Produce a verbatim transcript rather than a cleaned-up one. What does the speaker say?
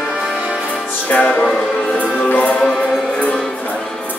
Scatter the loyal.